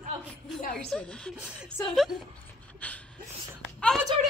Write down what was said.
Okay, now you're spinning. So, oh, Jordan.